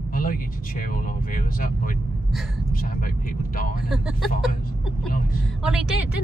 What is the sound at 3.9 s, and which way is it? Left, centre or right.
Speech, centre.